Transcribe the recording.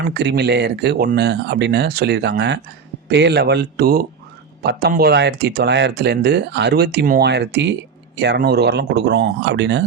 கிரிமி லேயருக்கு 1 அப்படின்னு சொல்லியிருக்காங்க. பே லெவல் 2 19,900லேருந்து 63,200 வரலும் கொடுக்குறோம் அப்படின்னு.